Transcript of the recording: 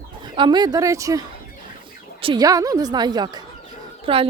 А ми, до речі, чи я, ну не знаю як правильно.